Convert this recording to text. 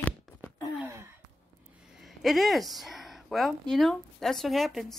It is. Well, you know, that's what happens.